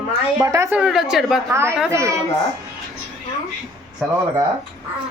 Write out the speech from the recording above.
బటాసురుడు వచ్చాడు, బటాసురుడు. సెలవులుగా.